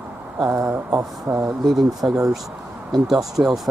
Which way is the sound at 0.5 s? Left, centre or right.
Right.